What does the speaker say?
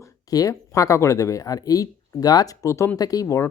খেয়ে ফাঁকা করে দেবে। আর এই গাছ প্রথম থেকেই বড়।